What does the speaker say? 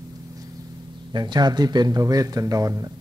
อย่างชาติที่เป็นพระเวสสันดร